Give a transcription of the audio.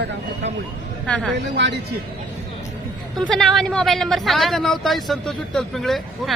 हा हा बैल वाडीची. तुमचं नाव आणि मोबाईल नंबर सांगा. माझं नाव ताई संतोष विठ्ठल पिंगळे.